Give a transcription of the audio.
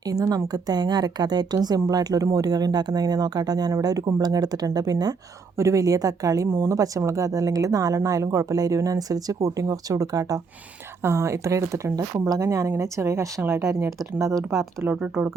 ഇന്ന് നമുക്ക് തേങ്ങ അരക്കാതെ ഏറ്റവും സിമ്പിളായിട്ടുള്ളൊരു മോരുകറി ഉണ്ടാക്കുന്നത് എങ്ങനെയാണെന്ന് നോക്കാം കേട്ടോ. ഞാനിവിടെ ഒരു കുമ്പളങ്ങ എടുത്തിട്ടുണ്ട്. പിന്നെ ഒരു വലിയ തക്കാളി, 3 പച്ചമുളക്, അതല്ലെങ്കിൽ 4 ആയാലും കുഴപ്പമില്ല, എരിവിനനുസരിച്ച് കൂട്ടിയും കുറച്ച് കൊടുക്കാം കേട്ടോ. ഇത്രയും എടുത്തിട്ടുണ്ട്. കുമ്പളങ്ങ ഞാനിങ്ങനെ ചെറിയ കഷ്ണങ്ങളായിട്ട് അരിഞ്ഞെടുത്തിട്ടുണ്ട്. അതൊരു പാത്രത്തിലോട്ട് ഇട്ട് കൊടുക്കുക.